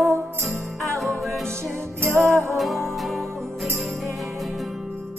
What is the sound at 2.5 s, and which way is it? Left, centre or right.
Music, centre.